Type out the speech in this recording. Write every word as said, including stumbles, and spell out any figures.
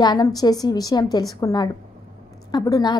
ధ్యానం చేసి విషయం తెలుసుకున్నాడు. అప్పుడు నా.